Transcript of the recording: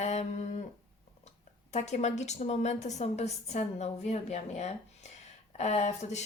Takie magiczne momenty są bezcenne, uwielbiam je. Wtedy się